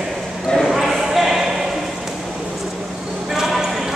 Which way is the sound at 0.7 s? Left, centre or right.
Centre.